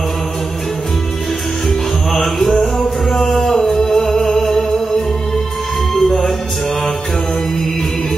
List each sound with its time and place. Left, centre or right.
2.1 s music: centre